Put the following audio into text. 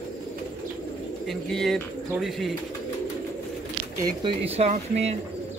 इनकी ये थोड़ी सी एक तो इस आँख में है।